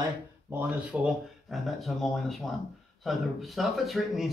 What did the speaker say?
minus 4, and that's a minus 1. So the stuff that's written in